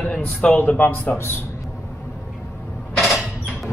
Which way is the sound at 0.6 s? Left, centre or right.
Left.